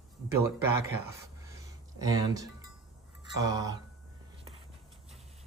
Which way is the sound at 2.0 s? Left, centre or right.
Centre.